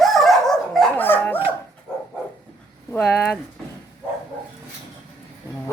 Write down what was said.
Wag. Wag.